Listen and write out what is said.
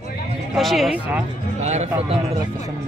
कशी आहे ही? काळा रस्सा, तांबडा रस्सा.